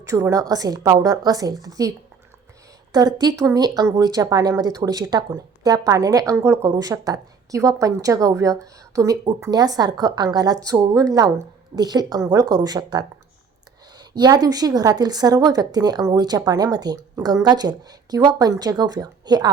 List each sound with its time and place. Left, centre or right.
0.0 s speech: centre
2.9 s speech: centre